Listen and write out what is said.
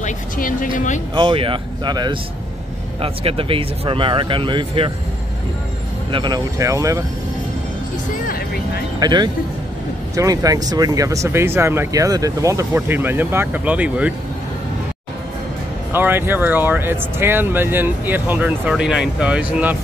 Life-changing amount. Oh yeah, that is. Let's get the visa for America and move here. Live in a hotel maybe. You say that every time. I do. Jolene thinks they wouldn't give us a visa. I'm like, yeah, they want the 14 million back. I bloody would. All right, here we are. It's 10,839,000. That